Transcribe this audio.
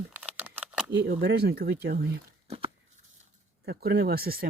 І обережненько витягуємо. Так, коренева система.